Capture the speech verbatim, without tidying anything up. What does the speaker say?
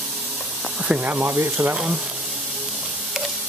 I think that might be it for that one.